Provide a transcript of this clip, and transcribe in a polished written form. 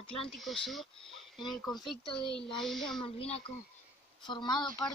Atlántico Sur en el conflicto de las Islas Malvinas, formado parte.